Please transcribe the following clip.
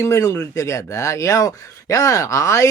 உங்களுக்கு தெரியாதா? ஏன் ஏன்?